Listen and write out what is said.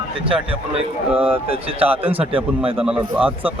त्याच्यासाठी आपण एक त्याच्या चाहत्यांसाठी आपण मैदानाला आणतो. आजचा.